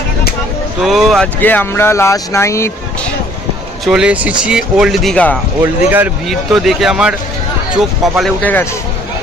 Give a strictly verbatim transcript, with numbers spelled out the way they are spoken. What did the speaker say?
তো আজকে আমরা লাস্ট নাইট চলে এসেছি ওল্ড দীঘা। ওল্ড দীঘার ভিড় তো দেখে আমার চোখ কপালে উঠে গেছে।